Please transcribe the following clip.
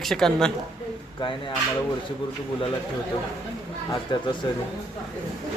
प्रेक्षकांना. काय नाही, आम्हाला वर्षभर तो गुलाला ठेवतो. आज त्याचा सण आहे.